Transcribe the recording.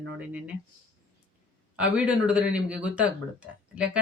ನೋಡಿ ನಿನ್ನೆ. ಆ ವಿಡಿಯೋ ನೋಡಿದ್ರೆ ನಿಮಗೆ ಗೊತ್ತಾಗ್ಬಿಡುತ್ತೆ. ಲೆಕ್ಕ.